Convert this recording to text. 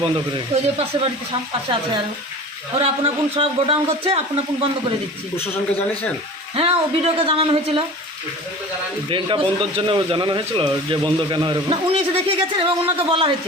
বন্ধ করে ওই যে পাশের বাড়িতে পাশে আছে, আর ওরা আপন আপন সব গোডাউন করছে, আপন আপন বন্ধ করে দিচ্ছে। প্রশাসনকে জানিয়েছেন? হ্যাঁ, ও বিডিওকে জানানো হয়েছিল। ড্রেনটা বন্ধের জন্য জানানো হয়েছিল যে বন্ধ কেন এরকম? না, উনি এসে দেখিয়ে গেছেন এবং ওনাকে বলা হয়েছে।